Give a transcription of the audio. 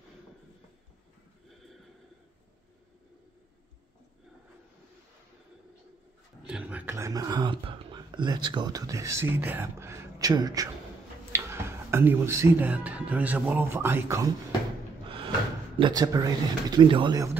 Then we climb up. Let's go to the see the church, and you will see that there is a wall of icon that separated between the Holy of the